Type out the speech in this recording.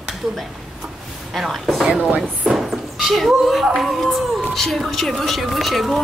Muito bem. É nóis. É nóis. Chegou a pizza. Chegou, chegou, chegou, chegou.